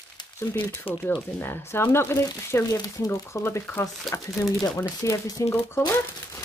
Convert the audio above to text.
Some beautiful drills in there. So I'm not going to show you every single colour because I presume you don't want to see every single colour.